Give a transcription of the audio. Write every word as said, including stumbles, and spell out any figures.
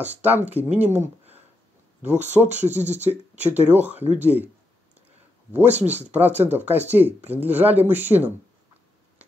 Останки минимум двухсот шестидесяти четырёх людей. восемьдесят процентов костей принадлежали мужчинам.